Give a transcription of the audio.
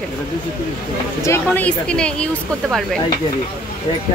এটা 230 টাকা। যে কোনো স্কিনে ইউজ করতে পারবেন। পাইকারি। একটা।